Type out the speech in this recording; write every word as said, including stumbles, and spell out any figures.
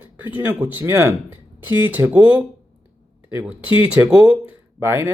표준형 고치면 t 제곱 그리고 t 제곱 마이너스.